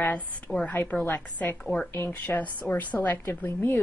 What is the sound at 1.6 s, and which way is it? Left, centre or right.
Speech, centre.